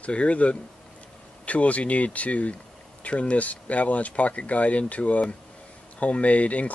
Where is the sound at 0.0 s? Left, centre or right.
Left.